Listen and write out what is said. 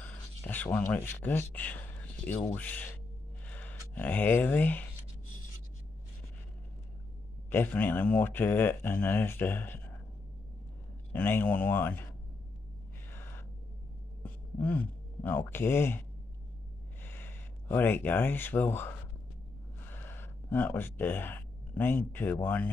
This one looks good, feels heavy. Definitely more to it than there is the 911. Okay. Alright guys, well, that was the 921.